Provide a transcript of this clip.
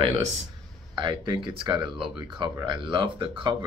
I think it's got a lovely cover. I love the cover.